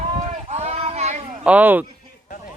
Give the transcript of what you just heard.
아웃.